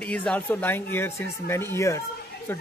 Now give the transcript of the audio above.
Is also lying here since many years. So.